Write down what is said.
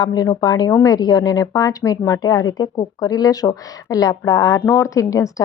આમલીનું પાણી ઉમેરી અને એને 5 મિનિટ માટે આ રીતે કૂક કરી લેશો એટલે આપણા આ નોર્થ ઇન્ડિયન.